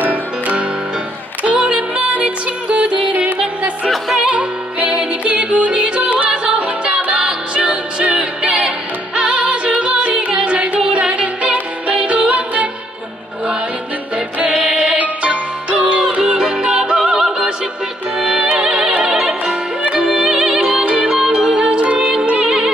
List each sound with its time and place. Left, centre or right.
0.0 s music: right
1.4 s music: right
4.3 s music: right
6.0 s music: right
6.4 s music: right
14.5 s music: centre
14.8 s music: right
17.0 s opera: centre
18.2 s music: right
20.1 s music: centre
20.8 s music: right
21.4 s music: centre